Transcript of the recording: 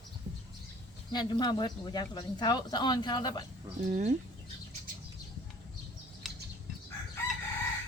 ยันจุ่มห้าเบิดบ่อยากบัดเขาสะออนเขาแล้วบัด อืม